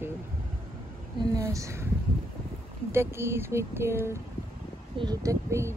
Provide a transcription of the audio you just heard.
Then there's duckies right there. Little duck baby.